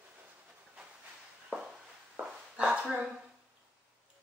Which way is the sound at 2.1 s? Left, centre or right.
Right.